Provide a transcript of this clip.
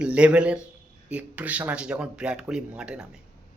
লেভেলের এক্সপ্রেশন আছে যখন বিরাট কোহলি মাঠে নামে।